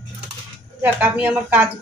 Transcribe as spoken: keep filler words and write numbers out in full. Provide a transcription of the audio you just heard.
যাক, আমি আমার কাজ।